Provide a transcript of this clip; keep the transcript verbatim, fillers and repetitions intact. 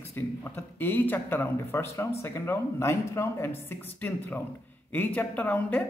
Sixteen অর্থাৎ এই চারটা রাউন্ডে first round second round ninth round and sixteenth round এই চারটা রাউন্ডে।